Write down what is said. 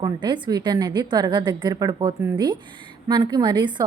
ఉంటే స్వీట్ అనేది త్వరగా దగ్గర పడిపోతుంది మనకి. మరీ.